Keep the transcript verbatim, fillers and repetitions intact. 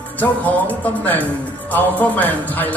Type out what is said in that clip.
เจ้าของตำแหน่ง Alpha Man Thailand.